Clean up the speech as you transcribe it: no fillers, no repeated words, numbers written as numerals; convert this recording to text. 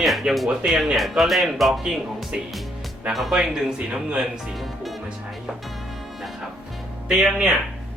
เนี่ยอย่างหัวเตียงเนี่ยก็เล่น blocking ของสีนะครับก็ยังดึงสีน้ำเงินสีชมพูมาใช้อยู่ นะครับ เตียงเนี่ย